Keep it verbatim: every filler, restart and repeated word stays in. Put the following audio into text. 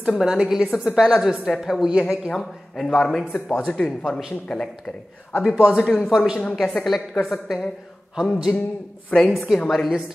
बनाने के लिए सबसे पहला जो स्टेप है वो ये है कि हम एनवायरनमेंट से positive information collect करें। अब ये पॉजिटिव इंफॉर्मेशन हम कैसे कलेक्ट कर सकते हैं? हम जिन फ्रेंड्स की हमारी लिस्ट।